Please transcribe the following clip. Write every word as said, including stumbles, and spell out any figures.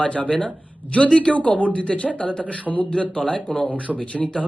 যাবে না। যদি কেউ কবর দিতে চায়, তাহলে তাকে সমুদ্রের তলায় কোনো অংশ বেছে নিতে হবে।